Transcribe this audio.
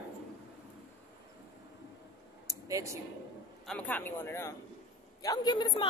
Bet you. I'm gonna cop me one of them. Y'all can give me the small.